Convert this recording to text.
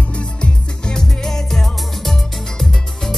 Плюс 30 не предел.